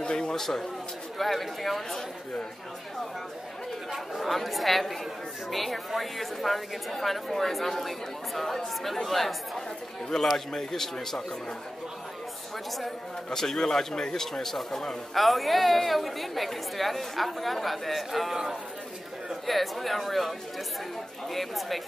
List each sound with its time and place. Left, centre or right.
0.0 s a sound: left
0.3 s a man's voice: centre
4.2 s a woman's voice: centre
10.1 s a man's voice: centre
13.3 s a man's voice: centre
15.1 s a woman's voice: centre